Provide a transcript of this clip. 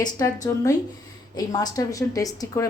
টেস্টটার জন্যই এই মাছটা ভীষণ টেস্টি করে।